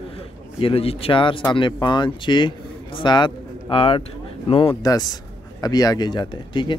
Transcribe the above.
ये लो जी 4, सामने 5, 6, 7, 8, 9, 10। अभी आगे जाते हैं, ठीक है।